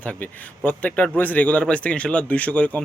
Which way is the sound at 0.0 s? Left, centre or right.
Centre.